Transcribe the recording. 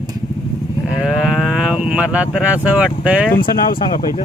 मला तर असं वाटतंय. तुमचं नाव सांगा पहिलं.